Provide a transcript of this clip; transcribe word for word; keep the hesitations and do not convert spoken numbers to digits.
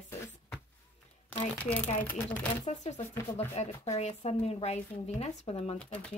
All right, Spirit Guides, Angels, Ancestors, let's take a look at Aquarius, Sun, Moon, Rising, Venus for the month of June.